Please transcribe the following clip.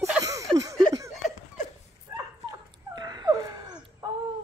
Oh.